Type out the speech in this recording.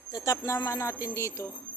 Tatap naman natin dito.